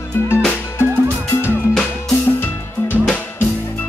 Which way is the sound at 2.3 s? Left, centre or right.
Left.